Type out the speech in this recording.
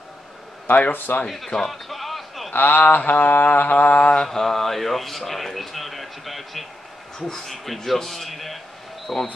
Ah, you're offside, you cock. Ah ha ha ha, you're offside. Oof, can just. If I want.